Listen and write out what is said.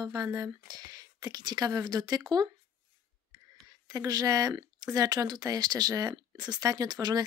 Takie ciekawe w dotyku. Także zobaczyłam tutaj jeszcze, że z ostatnio tworzonych.